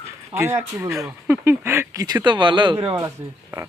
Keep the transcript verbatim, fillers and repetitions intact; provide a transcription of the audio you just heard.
আমি আর কি বলবো? কিছু তো বলো। ঘুরে বেড়াচ্ছি।